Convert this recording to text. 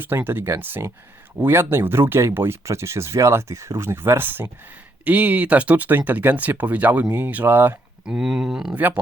Inteligencji. U jednej, u drugiej, bo ich przecież jest wiele tych różnych wersji. I te sztuczne inteligencje powiedziały mi, że w Japonii.